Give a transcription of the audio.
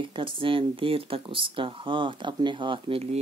कर ज़ैन देर तक उसका हाथ अपने हाथ में लिए।